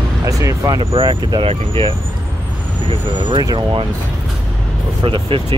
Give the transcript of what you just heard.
I just need to find a bracket that I can get because the original ones for the 15